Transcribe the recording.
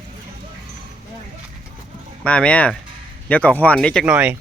มาแม่ เดี๋ยวก็ฮ้อนนิดจักหน่อย